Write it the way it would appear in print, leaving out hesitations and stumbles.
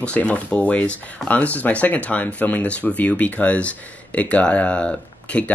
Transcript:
People say it multiple ways. This is my second time filming this review because it got kicked